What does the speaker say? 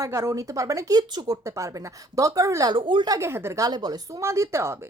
কারাগারও নিতে পারবে না, কিচ্ছু করতে পারবে না। দরকার হলে আরো উল্টা গেহাদের গালে বলে সুমা দিতে হবে।